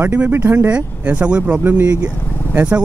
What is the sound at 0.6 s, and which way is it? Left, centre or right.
Speech, centre.